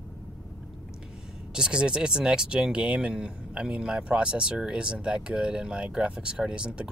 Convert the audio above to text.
Just because it's a next-gen game, and I mean, my processor isn't that good, and my graphics card isn't the